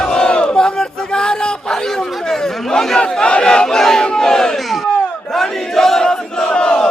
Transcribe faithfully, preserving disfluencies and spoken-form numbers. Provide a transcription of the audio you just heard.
കോൺഗ്രസുകാരാ പറയുന്നേ.